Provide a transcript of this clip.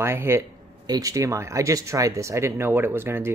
I hit HDMI. I just tried this. I didn't know what it was going to do.